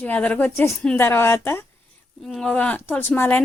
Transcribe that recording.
ఎదరికి వచ్చేసిన తర్వాత ఒక తులసిమాల.